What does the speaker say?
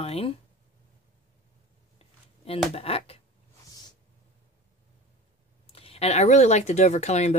In the back. And I really like the Dover coloring book.